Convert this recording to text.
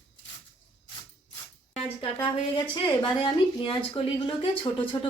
পেঁয়াজ কাটা হয়ে গেছে। এবারে আমি পেঁয়াজ কলিগুলোকে ছোট ছোট।